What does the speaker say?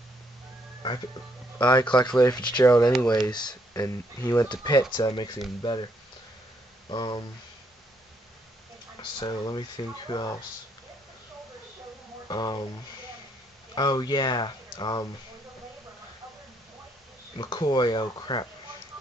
I collect Larry Fitzgerald anyways, and he went to Pitt, so that makes it even better. So let me think who else. Oh yeah, McCoy, oh crap.